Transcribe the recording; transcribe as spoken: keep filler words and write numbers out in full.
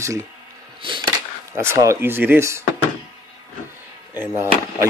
Easily. That's how easy it is. And uh, I